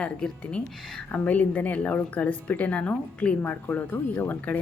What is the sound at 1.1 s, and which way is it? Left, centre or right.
Speech, left.